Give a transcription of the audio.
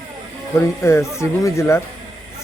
শ্রীভূমি জেলার।